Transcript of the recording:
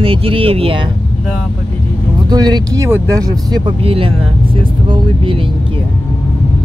Деревья. Да, побелели. Вдоль реки вот даже все побелено, все стволы беленькие.